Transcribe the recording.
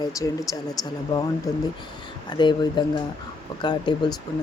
చేయండి, చాలా చాలా బాగుంటుంది. అదేవిధంగా ఒక టేబుల్ స్పూన్.